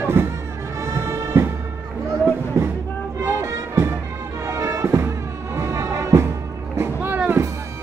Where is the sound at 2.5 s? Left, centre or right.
Right.